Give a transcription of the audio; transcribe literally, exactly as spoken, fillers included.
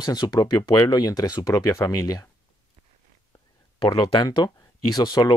En su propio pueblo y entre su propia familia. Por lo tanto, hizo solo.